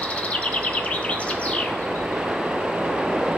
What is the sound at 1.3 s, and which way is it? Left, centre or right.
Bird, left.